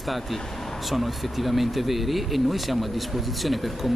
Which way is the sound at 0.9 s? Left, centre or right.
Centre.